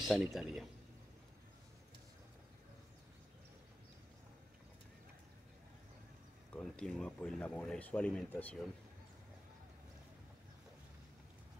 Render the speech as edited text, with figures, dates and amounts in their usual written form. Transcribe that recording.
Sanitaria. Continúa pues la mona y su alimentación.